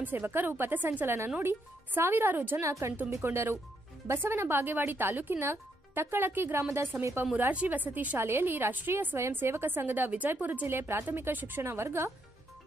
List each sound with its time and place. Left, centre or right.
0.0 s a woman's voice: right
2.6 s a woman's voice: right
7.3 s a woman's voice: right